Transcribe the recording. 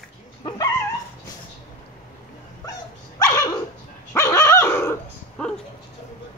(no speech)